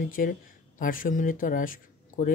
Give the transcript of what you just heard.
ভারসাম্যহীনতা হ্রাস করে।